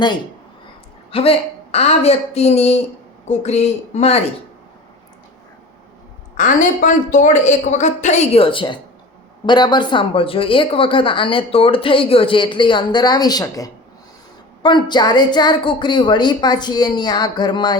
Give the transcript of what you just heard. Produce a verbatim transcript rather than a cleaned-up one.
નહીં. હવે આ વ્યક્તિની કુકરી મારી, આને પણ તોડ એક વખત થઈ ગયો છે. બરાબર સાંભળજો, એક વખત આને તોડ થઈ ગયો છે એટલે એ અંદર આવી શકે, પણ ચારે ચાર કુકરી વળી પાછી એની આ ઘરમાં.